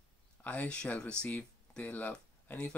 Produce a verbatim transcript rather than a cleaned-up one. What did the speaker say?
I shall receive their love. And if